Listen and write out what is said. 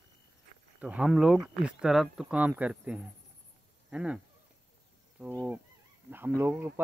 तो हम लोग इस तरह तो काम करते हैं, है ना। तो हम लोगों के पास।